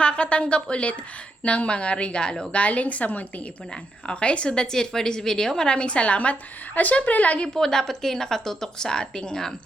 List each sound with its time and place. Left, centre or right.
0.0 s a woman's voice: left
7.4 s a woman's voice: centre